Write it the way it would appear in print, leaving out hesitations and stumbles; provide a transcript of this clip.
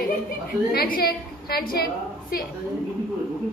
Handshake, handshake.